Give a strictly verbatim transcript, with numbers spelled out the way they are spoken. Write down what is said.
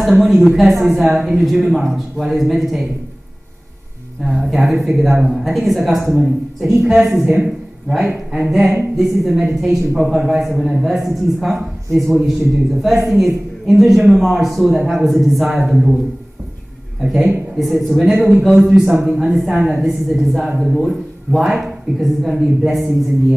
Muni who curses uh, Indradyumna Maharaj while he was meditating? Uh, okay, I could figure that one out. I think it's Agastya Muni. So he curses him, right? And then this is the meditation Prabhupada writes that when adversities come, this is what you should do. The first thing is, Indradyumna Maharaj saw that that was a desire of the Lord. Okay? This is, so whenever we go through something, understand that this is a desire of the Lord. Why? Because there's going to be blessings in the end.